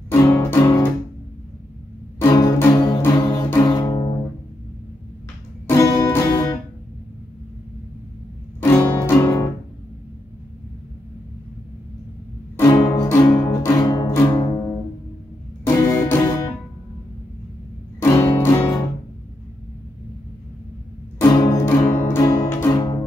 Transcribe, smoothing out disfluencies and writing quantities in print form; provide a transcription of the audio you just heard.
(no speech)